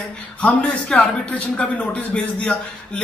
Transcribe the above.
हमने इसके आर्बिट्रेशन का भी नोटिस भेज दिया।